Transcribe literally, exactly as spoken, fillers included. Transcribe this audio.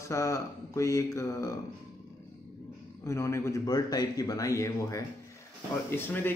सा कोई एक इन्होंने कुछ बर्ड टाइप की बनाई है वो है। और इसमें देख।